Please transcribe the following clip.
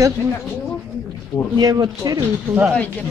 Я его отксерю и получу.